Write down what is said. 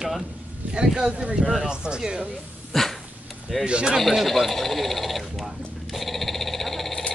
And it goes in reverse too. There you go. Now press your button.